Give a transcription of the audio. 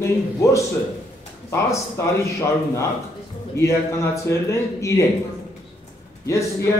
Որսը 10 տարի շարունակ իրականացրել են իրենք։ Ես։